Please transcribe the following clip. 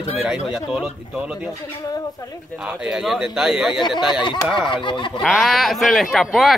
Mira, hijo, ya todos los días. No lo dejo salir. Ah, ahí el detalle, ahí el detalle, ahí está algo importante. Ah, se le escapó.